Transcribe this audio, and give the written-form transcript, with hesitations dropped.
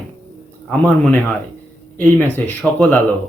আমার মনে হয় এই ম্যাচে সকল আলো।